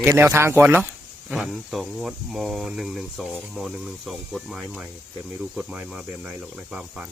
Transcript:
เป็นแนวทางก่อนเนาะ ฝันต่องวดม112ม112กฎหมายใหม่ แต่ไม่รู้กฎหมายมาแบบไหนหรอกในความฝัน